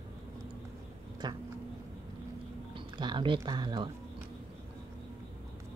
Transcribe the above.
กะ เอาด้วยตาเราอะ